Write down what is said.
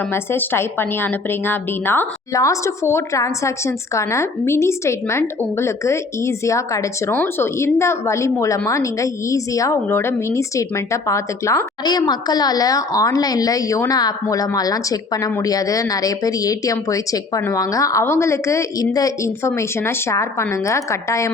Message type பண்ணி அனுப்புகிறீங்க அப்படின்னா last 4 டிரான்சாக்ஷன்ஸ்க்கான mini statement உங்களுக்கு ஈஸியாக கிடச்சிரும். ஸோ இந்த வழி மூலமாக நீங்கள் ஈஸியாக உங்களோட மினி ஸ்டேட்மெண்ட்டை பார்த்துக்கலாம். நிறைய மக்களால் ஆன்லைனில் யோனோ ஆப் மூலமாலாம் செக் பண்ண முடியாது. நிறைய பேர் ஏடிஎம் போய் செக் பண்ணுவாங்க. அவங்களுக்கு இந்த இன்ஃபர்மேஷனை ஷேர் பண்ணுங்கள் கட்டாயம்.